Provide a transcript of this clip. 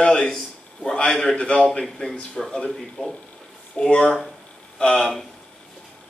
Israelis were either developing things for other people or